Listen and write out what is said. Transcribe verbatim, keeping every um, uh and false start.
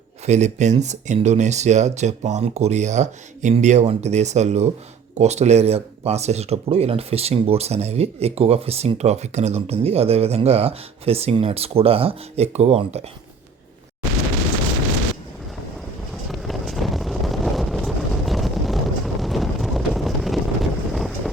Philippines, Indonesia, Japan, Korea, India వంటి దేశాల్లో coastal area pass చేసేటప్పుడు ఇలాంటి ఫిషింగ్ బోట్స్ అనేవి ఎక్కువగా ఫిషింగ్ ట్రాఫిక్ అనేది ఉంటుంది. అదేవిధంగా ఫిషింగ్ నెట్స్ కూడా ఎక్కువగా ఉంటాయి.